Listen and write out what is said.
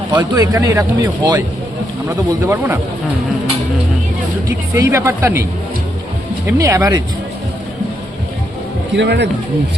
হয়তো এখানে এরকমই হয়, আমরা তো বলতে পারবো না, কিন্তু ঠিক সেই ব্যাপারটা নেই, এমনি অ্যাভারেজ। কিরকম একটা।